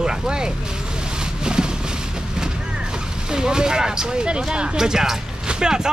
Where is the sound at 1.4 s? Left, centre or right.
Right.